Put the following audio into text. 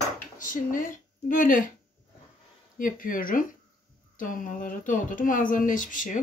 Şimdi böyle yapıyorum. Dolmaları doldurdum. Ağızlarında hiçbir şey yok.